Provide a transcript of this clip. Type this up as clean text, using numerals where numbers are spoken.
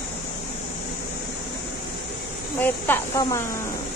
Mê tạ cơ mà.